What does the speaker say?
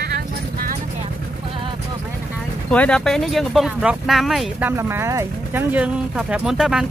ព្រោះដល់ពេលនេះយើងកំពុងសម្រុកដាំហើយដាំលម៉ើហើយអញ្ចឹងយើងថាប្រាប់មុនទៅបាន។